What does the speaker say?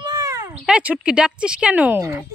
হ্যাঁ ছুটকি ডাকছিস কেন?